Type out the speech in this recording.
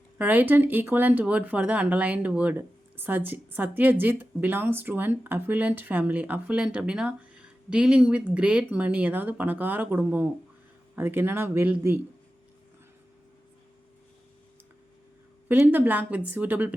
Write an equivalent word for the underlined word. Satyajit belongs to an affluent family. Affluent அப்படின்னா dealing with great மணி, அதாவது பணக்கார குடும்பம். அதுக்கு என்னென்னா wealthy. Fill in the blank with suitable.